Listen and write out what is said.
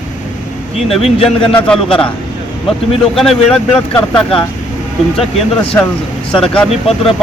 की नवीन जनगणना चालू करा. मग तुम्ही लोकांना वेळात बिळात करता का? तुमचं केंद्र सरकारने पत्र.